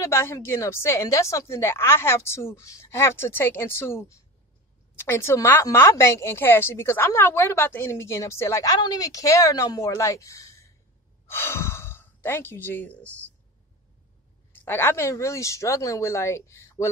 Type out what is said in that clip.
About him getting upset. And that's something that I have to take into my bank and cash it, because I'm not worried about the enemy getting upset. Like, I don't even care no more. Like, thank you, Jesus. Like, I've been really struggling with